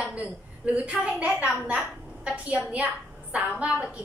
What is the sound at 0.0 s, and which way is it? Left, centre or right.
A woman's voice, centre.